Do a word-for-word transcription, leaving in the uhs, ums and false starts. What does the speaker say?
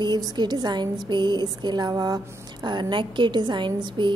Sleeves के designs भी, इसके अलावा नेक के डिज़ाइंस भी।